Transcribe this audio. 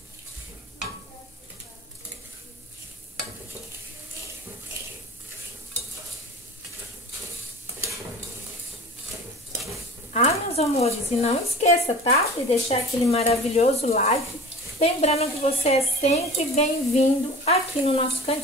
Ah, meus amores, e não esqueça, tá? De deixar aquele maravilhoso like. Lembrando que você é sempre bem-vindo aqui no nosso cantinho.